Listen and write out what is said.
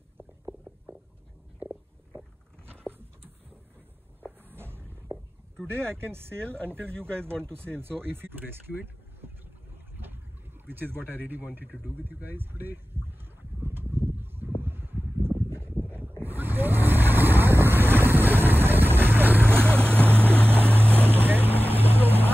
Today I can sail until you guys want to sail. So if you rescue it, which is what I really wanted to do with you guys today.